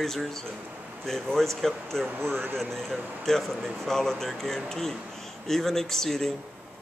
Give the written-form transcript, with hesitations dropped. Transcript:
Razors, and they've always kept their word, and they have definitely followed their guarantee, even exceeding.